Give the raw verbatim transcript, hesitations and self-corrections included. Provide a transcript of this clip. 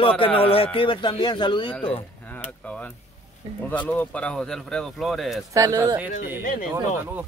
Los que nos los escriben también, saluditos. Ah, cabal. Un saludo para José Alfredo Flores. Saludos. Todos los saludos.